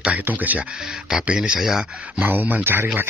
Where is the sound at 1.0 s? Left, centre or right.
Centre.